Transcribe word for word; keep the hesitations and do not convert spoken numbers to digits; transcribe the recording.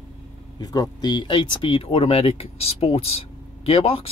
You've got the eight speed automatic sports gearbox.